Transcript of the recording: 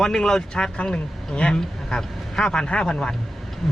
วันหนึ่งเราชาร์จครั้งหนึ่งอย่างเงี้ยนะครับ5,000 5,000 วัน